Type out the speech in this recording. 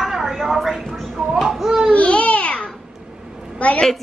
Are you all ready for school? Yeah. But it's